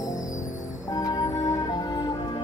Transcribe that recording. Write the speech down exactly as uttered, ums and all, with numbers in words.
(no speech)